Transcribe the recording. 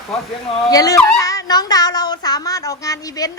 ขอเสียงหน่อย อย่าลืมนะคะ น้องดาวเราสามารถออกงานอีเวนต์